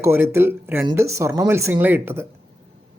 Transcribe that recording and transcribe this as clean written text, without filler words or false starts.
അക്വേറിയത്തിൽ രണ്ട് സ്വർണ്ണ മത്സ്യങ്ങളെ ഇട്ടത്.